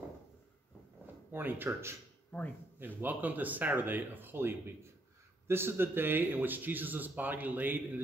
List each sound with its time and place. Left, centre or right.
1.3 s speech: right
3.0 s speech: right